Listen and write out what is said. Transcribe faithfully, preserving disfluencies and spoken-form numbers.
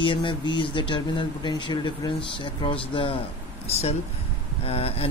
E M F, V is the terminal potential difference across the cell, uh, and